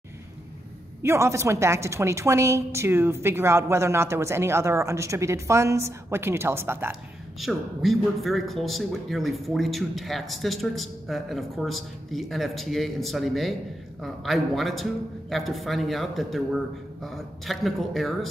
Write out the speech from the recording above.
Your office went back to 2020 to figure out whether or not there was any other undistributed funds. What can you tell us about that? Sure. We work very closely with nearly 42 tax districts and, of course, the NFTA and Sunny Mae. I wanted to, after finding out that there were technical errors.